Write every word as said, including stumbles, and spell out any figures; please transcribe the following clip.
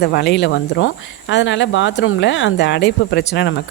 வலையில் வந்துடும். அதனால் பாத்ரூமில் அந்த அடைப்பு பிரச்சனை நமக்கு.